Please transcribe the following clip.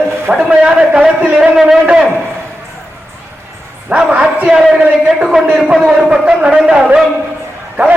கடுமையான களத்தில் இறங்க வேண்டும். நாம் ஆட்சியாளர்களை கேட்டுக்கொண்டிருப்பது ஒரு பக்கம் நடந்தாலும், கள